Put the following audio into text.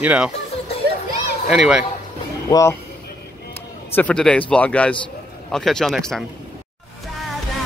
You know. Anyway, well, that's it for today's vlog, guys. I'll catch y'all next time.